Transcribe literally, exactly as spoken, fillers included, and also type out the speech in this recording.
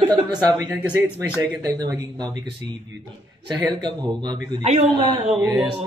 Tanong na sa amin yan kasi it's my second time na maging mommy ko si Beauty. Sa Hell Come Home, mommy ko din. Ay, oo nga, oo, Yes. oo.